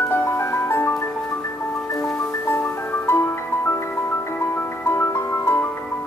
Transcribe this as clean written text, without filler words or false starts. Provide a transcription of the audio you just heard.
(no speech)